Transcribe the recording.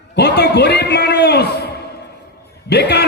কত গরিব মানুষ, বেকার।